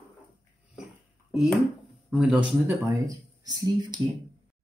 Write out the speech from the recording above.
И мы должны добавить сливки.